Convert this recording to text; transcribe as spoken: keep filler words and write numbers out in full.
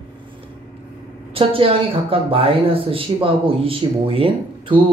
첫째 항이 각각 마이너스 십하고 이십오인 두